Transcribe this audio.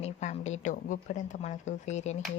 Family 2, Guppedantha Manasu serial.